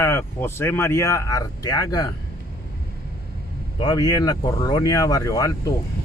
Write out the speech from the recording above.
José María Arteaga, todavía en la colonia Barrio Alto.